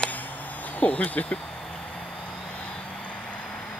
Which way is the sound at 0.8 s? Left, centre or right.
Left.